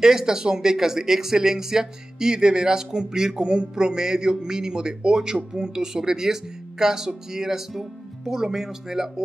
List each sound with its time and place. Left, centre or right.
0.0 s a man's voice: centre